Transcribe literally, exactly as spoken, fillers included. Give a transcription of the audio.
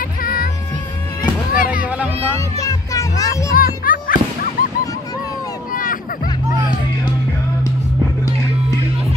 बहुत प्यारा ये वाला मुंडा।